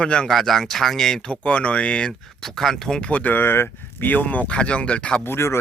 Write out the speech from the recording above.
소년가장, 장애인, 독거노인, 북한 동포들, 미혼모 가정들 다 무료로.